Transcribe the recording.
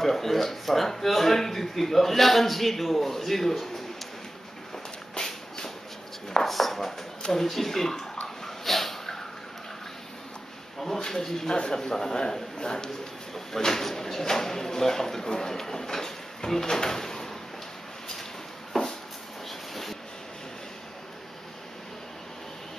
أخويا صافي. لا غنزيدو. زيدو. صافي هادشي اللي كاين. عمرك سمعتي شي واحد؟ الله يحفظك. كاين.